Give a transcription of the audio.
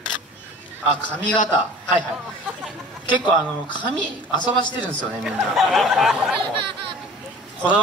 あ、髪型。はいはい。結構髪遊ばしてるんですよね、みんな。こだ